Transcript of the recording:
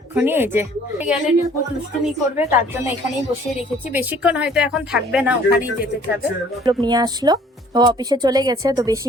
এখনই এই যে গেলে ডুকু দুষ্টুমি করবে, তার জন্য এখানেই বসিয়ে রেখেছি। বেশিক্ষণ হয়তো এখন থাকবে না, ওখানেই যেতে চাবে। লোক নিয়ে আসলো, ও অফিসে চলে গেছে, তো বেশি।